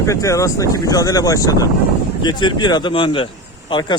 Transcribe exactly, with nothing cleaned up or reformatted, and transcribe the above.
Sepeti arasındaki mücadele başladı. Getir bir adım önde. Arkasında.